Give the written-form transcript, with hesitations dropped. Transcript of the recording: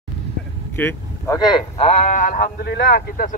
Okey. Okey, alhamdulillah kita.